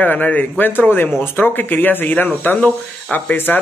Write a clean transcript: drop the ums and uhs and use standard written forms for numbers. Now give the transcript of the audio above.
Ganar el encuentro, demostró que quería seguir anotando a pesar.